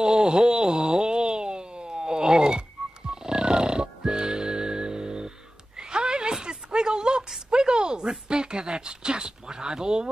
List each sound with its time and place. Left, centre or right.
0.0 s wail: right
3.1 s music: right
5.8 s a sound: right